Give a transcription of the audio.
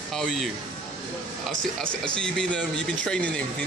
How are you? I see you've been training him.